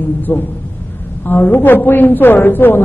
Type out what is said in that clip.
应做。如果不应做而做呢？